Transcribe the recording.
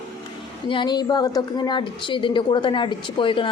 ഞാൻ ഈ ഭാഗത്തൊക്കെ ഇങ്ങനെ അടിച്ച് ഇതിന്റെ കൂടെ തന്നെ അടിച്ച് പോയേക്കണ.